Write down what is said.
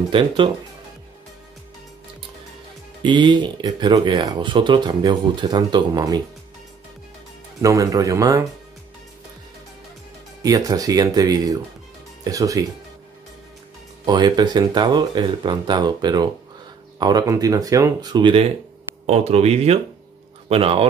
Contento y espero que a vosotros también os guste tanto como a mí. No me enrollo más y hasta el siguiente vídeo. Eso sí, os he presentado el plantado, pero ahora a continuación subiré otro vídeo. Bueno, ahora.